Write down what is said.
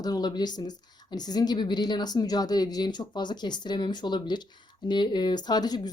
Olabilirsiniz. Hani sizin gibi biriyle nasıl mücadele edeceğini çok fazla kestirememiş olabilir. Hani sadece